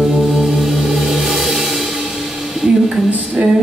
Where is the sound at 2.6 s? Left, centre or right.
Centre.